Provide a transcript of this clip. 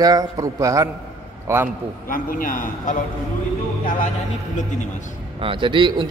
Perubahan lampu. Lampunya. Kalau dulu itu nyalanya ini bulat ini, Mas. Nah, jadi